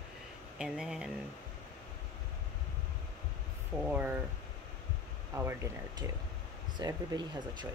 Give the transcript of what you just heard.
And then for our dinner too. So everybody has a choice.